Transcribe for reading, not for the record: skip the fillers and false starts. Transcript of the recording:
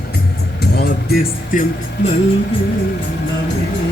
മാധ്യസ്ഥ്യം നൽകൂ.